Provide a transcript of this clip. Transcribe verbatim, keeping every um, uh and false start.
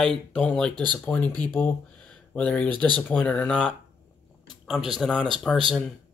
I don't like disappointing people, whether he was disappointed or not. I'm just an honest person.